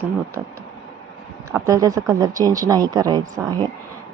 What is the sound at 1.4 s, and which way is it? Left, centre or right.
Speech, centre.